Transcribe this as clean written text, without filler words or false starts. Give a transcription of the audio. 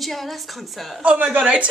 JLS concert? Oh my god, I